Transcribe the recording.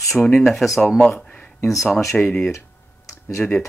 Suni nəfəs almaq insana şey eləyir. Necə deyir,